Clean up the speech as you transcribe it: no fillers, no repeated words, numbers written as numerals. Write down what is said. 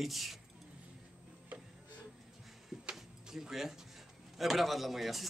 Dziękuję. Brawa dla mojej asystentki.